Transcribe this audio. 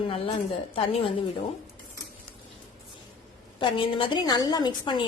நல்லா அந்த தண்ணி வந்து விடும். பாருங்க, இந்த மாதிரி நல்லா மிக்ஸ் பண்ணி.